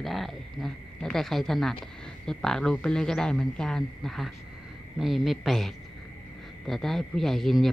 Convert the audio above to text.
ได้นะแล้วแต่ใครถนัดจะปากดูดไปเลยก็ได้เหมือนกันนะคะ ไม่แปลก แต่ถ้าให้ผู้ใหญ่กินอย่า